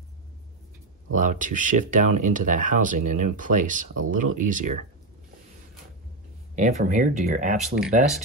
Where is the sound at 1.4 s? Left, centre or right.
Right.